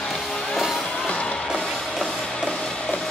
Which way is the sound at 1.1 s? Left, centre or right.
Left.